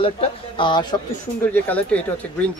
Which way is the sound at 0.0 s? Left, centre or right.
Left.